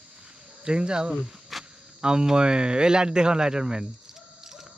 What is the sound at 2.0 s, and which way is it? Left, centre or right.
Speech, centre.